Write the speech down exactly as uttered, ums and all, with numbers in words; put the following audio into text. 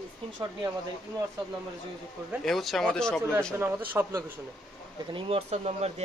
Screenshot নিয়ে আমাদের imo WhatsApp নাম্বারে যোগাযোগ করবেন। এ হচ্ছে আমাদের সব অথবা চলে আসবেন লোকেশনটা। আমাদের সব লোকেশনে। এখানে imo WhatsApp number.